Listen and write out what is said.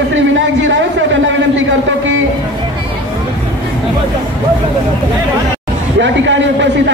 श्री विनायकजी राऊत साहेब यांना विनंती करतो की या ठिकाणी उपस्थित.